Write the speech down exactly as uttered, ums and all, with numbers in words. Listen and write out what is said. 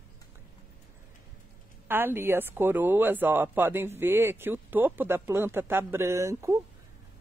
Ali as coroas, ó, podem ver que o topo da planta tá branco.